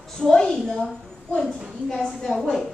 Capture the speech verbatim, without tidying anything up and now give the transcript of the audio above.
所以呢，问题应该是在胃。